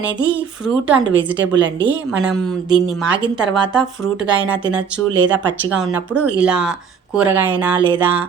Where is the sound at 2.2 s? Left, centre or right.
Centre.